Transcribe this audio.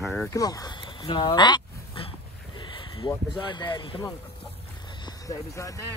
Her. Come on. No. Walk beside Daddy. Come on. Stay beside Daddy.